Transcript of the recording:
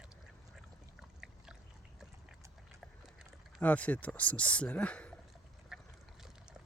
Afiyet olsun sizlere.